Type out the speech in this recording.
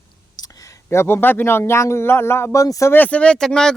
เดี๋ยวผมพาพี่น้องย่างเลาะๆ เบิ่งสเวสเวจักหน่อย